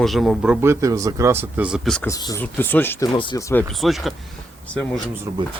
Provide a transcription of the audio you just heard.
Можемо обробити, закрасити, запісочити. У нас є своя пісочка, все можемо зробити.